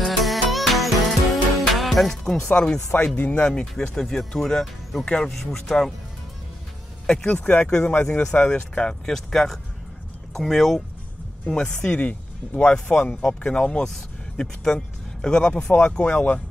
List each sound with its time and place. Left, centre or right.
0.0 s music: centre
2.4 s speech: centre
3.2 s speech: left
3.4 s speech: centre
5.0 s speech: centre
5.3 s speech: centre
7.2 s speech: left
7.6 s speech: left
9.0 s speech: centre
11.4 s speech: centre